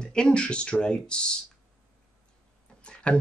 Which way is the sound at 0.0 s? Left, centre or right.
Centre.